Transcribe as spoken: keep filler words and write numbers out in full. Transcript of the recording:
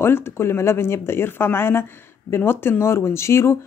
قلت كل ما اللبن يبدأ يرفع معانا بنوطي النار ونشيله.